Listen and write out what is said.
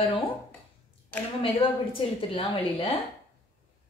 வரும். அது நம்ம மெதுவாக பிடிச்சி இழுத்துடலாம் வெளியில்.